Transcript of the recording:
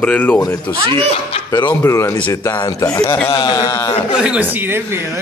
Ombrellone, ho detto sì, però ombrellone anni 70. Cose così, è vero.